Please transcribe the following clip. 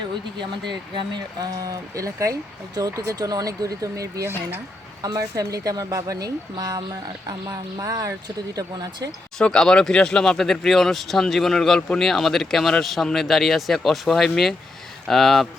ওইদিকে আমাদের গ্রামের এলাকায় যৌতুকের জন্য অনেক দরিদ্র মেয়ের বিয়ে হয় না। আমার ফ্যামিলিতে আমার বাবা নেই, মা, আমার মা আর ছোটো দুইটা বোন আছে। দর্শক, আবারও ফিরে আসলাম আপনাদের প্রিয় অনুষ্ঠান জীবনের গল্প নিয়ে। আমাদের ক্যামেরার সামনে দাঁড়িয়ে আছে এক অসহায় মেয়ে।